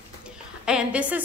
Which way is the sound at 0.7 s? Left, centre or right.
Centre.